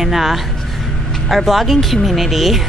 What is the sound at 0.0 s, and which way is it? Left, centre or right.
Speech, centre.